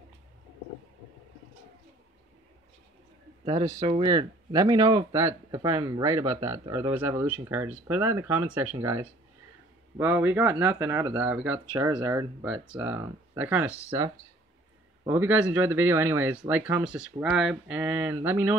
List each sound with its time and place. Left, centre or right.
3.4 s speech: centre